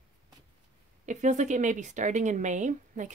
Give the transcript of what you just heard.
It feels like it may be starting in May. Like